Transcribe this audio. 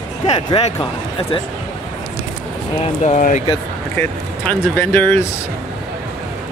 Yeah, DragCon, that's it. And I got, okay, tons of vendors.